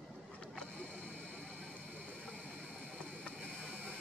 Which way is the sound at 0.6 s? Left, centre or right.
Left.